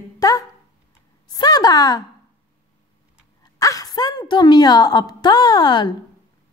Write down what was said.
6، 7. أحسنتم يا أبطال.